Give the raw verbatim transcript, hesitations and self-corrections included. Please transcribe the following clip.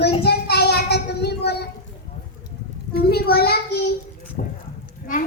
गुंजन ताई, आता तुम्ही बोला, तुम्ही बोला की. नाही.